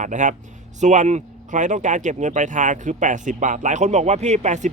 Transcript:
ทนะครับ ส่วนใครต้องการเก็บเงินปลายทางคือ 80 บาท หลายคนบอกว่าพี่ 80